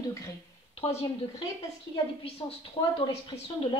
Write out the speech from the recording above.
Degré. Troisième degré parce qu'il y a des puissances 3 dans l'expression de la